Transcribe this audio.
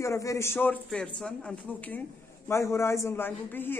You're a very short person and looking, my horizon line will be here.